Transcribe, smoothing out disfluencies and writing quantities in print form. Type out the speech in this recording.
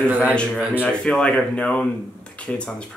Adventure. I mean, I feel like I've known the kids on this